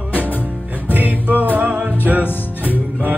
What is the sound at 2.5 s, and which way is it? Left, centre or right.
Music, right.